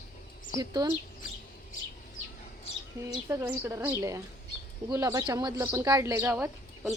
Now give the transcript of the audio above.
इथून हे सगळं इकडं राहिलंय. गुलाबाच्या मधलं पण काढलंय गावात पण.